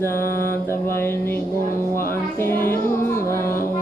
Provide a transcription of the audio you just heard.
Zata bainikum wa atiiullah.